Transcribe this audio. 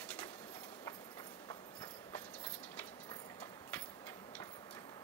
(no speech)